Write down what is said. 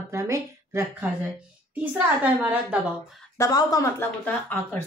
मात्रा में रखा जाए। तीसरा आता है हमारा दबाव। दबाव का मतलब होता है आकर्षण।